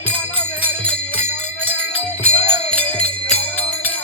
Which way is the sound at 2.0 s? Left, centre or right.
Centre.